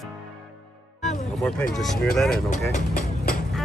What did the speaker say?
No more paint. Just smear that in, okay?